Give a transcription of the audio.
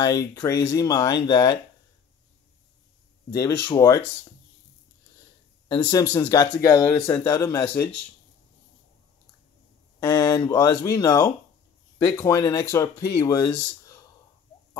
Crazy mind that David Schwartz and the Simpsons got together to send out a message. And as we know, Bitcoin and XRP was